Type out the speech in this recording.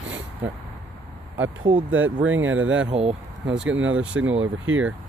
All right. I pulled that ring out of that hole. I was getting another signal over here.